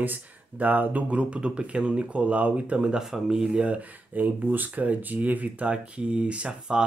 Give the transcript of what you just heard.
Do grupo do pequeno Nicolau e também da família, em busca de evitar que se afaste.